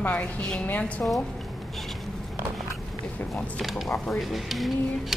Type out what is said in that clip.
My heating mantle, if it wants to cooperate with me.